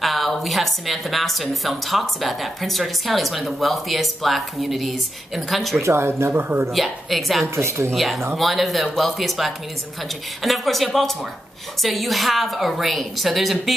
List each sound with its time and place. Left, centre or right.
0.0 s a woman's voice: centre
5.8 s speech: right
6.0 s speech: right
6.7 s a woman's voice: centre
7.5 s speech: right
7.9 s a woman's voice: centre